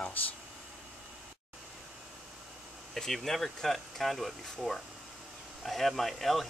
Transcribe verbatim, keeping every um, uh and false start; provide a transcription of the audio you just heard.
House. If you've never cut conduit before, I have my L.